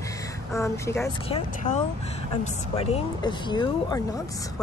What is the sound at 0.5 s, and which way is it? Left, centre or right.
Speech, centre.